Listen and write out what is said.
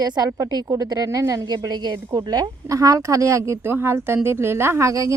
ಸ್ವಲ್ಪ ಟೀ ಕುಡಿದ್ರೇ ನನಗೆ ಬೆಳಿಗ್ಗೆ ಎದ್ದು ಕೂಡಲೇ. ಹಾಲು ಖಾಲಿ ಆಗಿತ್ತು, ಹಾಲು ತಂದಿರಲಿಲ್ಲ. ಹಾಗಾಗಿ.